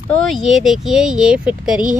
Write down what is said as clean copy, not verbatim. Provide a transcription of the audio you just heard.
तो ये देखिए, ये फिटकरी।